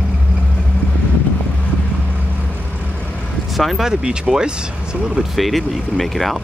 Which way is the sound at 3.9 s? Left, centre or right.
Centre.